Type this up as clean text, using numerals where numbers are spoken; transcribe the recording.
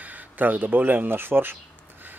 Так, добавляем в наш фарш.